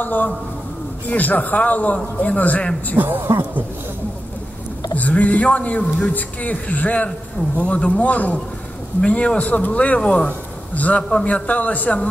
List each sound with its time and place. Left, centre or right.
0.0 s a man's voice: left
3.0 s a man's voice: right
4.9 s a man's voice: left
11.0 s a man's voice: centre
11.2 s a man's voice: left